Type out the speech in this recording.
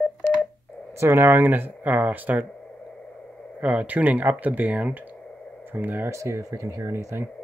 So now I'm going to start tuning up the band from there, see if we can hear anything.